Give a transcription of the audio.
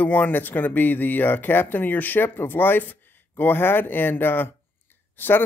The one that's going to be the captain of your ship of life. Go ahead and set